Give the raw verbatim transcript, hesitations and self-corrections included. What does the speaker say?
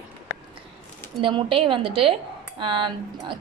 இந்த முட்டையை வந்துட்டு.